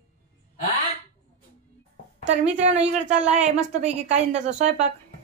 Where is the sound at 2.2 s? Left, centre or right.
Right.